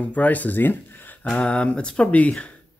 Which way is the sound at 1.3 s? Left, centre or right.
Left.